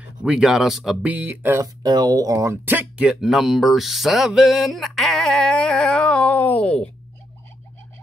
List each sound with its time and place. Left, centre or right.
0.2 s speech: centre
1.0 s speech: right
1.6 s speech: right
2.6 s speech: right; by 4.3 s centre
4.3 s a sound: centre